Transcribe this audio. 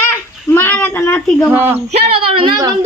મારે તો નથી ગમતું. હેડો તારે ના ગમતું.